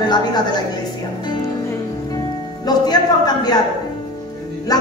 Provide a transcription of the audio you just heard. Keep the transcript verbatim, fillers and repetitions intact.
La vida de la iglesia. Los tiempos han cambiado. La